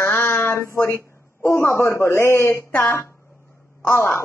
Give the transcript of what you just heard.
árvore, uma borboleta. Olha lá,